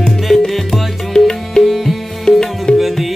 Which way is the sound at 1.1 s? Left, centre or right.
Centre.